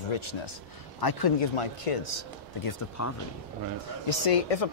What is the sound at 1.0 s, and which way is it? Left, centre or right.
Speech, left.